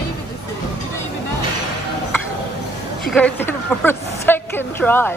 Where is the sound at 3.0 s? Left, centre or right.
Centre.